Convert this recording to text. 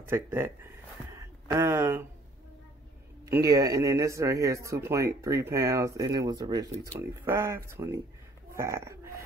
Take that. Yeah, and then this right here is 2.3 pounds, and it was originally 25, 25.